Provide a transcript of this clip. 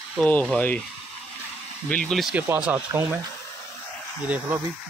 ओ भाई बिल्कुल इसके पास आ चुका हूँ मैं, ये देख लो अभी।